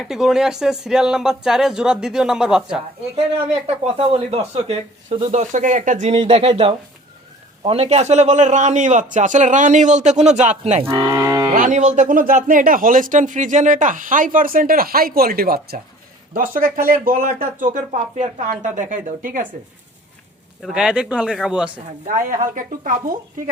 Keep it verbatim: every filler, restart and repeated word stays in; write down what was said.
একটি গরু নিয়ে আসছে সিরিয়াল নাম্বার চারে, জোড়ার দ্বিতীয় নাম্বার বাচ্চা। এখানে আমি একটা কথা বলি দর্শকে, শুধু দর্শকে একটা জিনিস দেখাই দাও। অনেকে আসলে বলে রানী বাচ্চা, আসলে রানী বলতে কোনো জাত নাই, রানী বলতে কোনো জাত নেই। এটা হলস্টাইন ফ্রিজিয়ানের এটা হাই পার্সেন্টের হাই কোয়ালিটি বাচ্চা। দর্শকের খালি এর গলাটা, চোখের পাপড়ি আর কানটা দেখাই দাও, ঠিক আছে? এর গায়ে একটু হালকা কাবু আছে। হ্যাঁ, গায়ে হালকা একটু কাবু, ঠিক।